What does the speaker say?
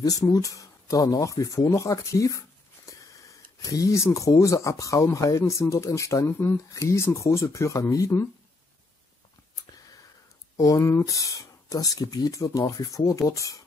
Wismut da nach wie vor noch aktiv. Riesengroße Abraumhalden sind dort entstanden, riesengroße Pyramiden. Und das Gebiet wird nach wie vor dort